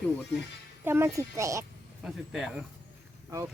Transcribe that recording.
จูดนี่ แต่มันสิแตก มันสิแตกเอา